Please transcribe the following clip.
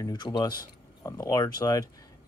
Neutral bus on the large side.